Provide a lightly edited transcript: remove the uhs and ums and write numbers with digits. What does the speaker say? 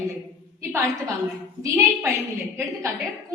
இப்ப அடுத்து வாங்க, வினை பயனிலை. எடுத்துக்காட்டு.